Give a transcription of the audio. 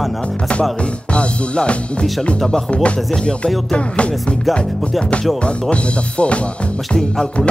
אספרי, אז אולי אם תשאלו את הבחורות אז יש לי הרבה יותר penis מגיא. פותח את הג'ורה, זורק מטאפורה, משתין על כולם.